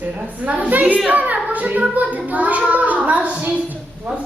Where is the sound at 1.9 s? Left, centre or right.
Right.